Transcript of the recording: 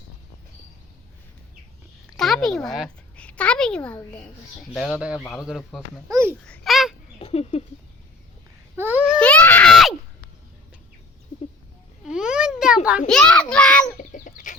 কাবি ভালো, কাবি ভালো। দেখো দেখো, ভালো করে ফোস না। উই। এই! মুদ্দা।